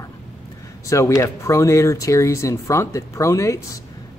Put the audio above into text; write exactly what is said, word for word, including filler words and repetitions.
So we have pronator teres in front that pronates.